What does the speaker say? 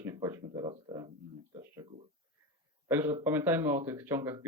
Nie wchodźmy teraz w te szczegóły. Także pamiętajmy o tych ciągach.